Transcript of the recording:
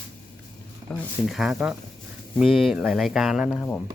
ก็สินค้าก็ มีหลายรายการแล้วนะครับผม